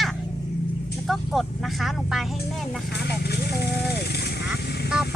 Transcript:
แล้วก็กดนะคะลงไปให้แน่นนะคะ แบบนี้เลยนะคะต่อ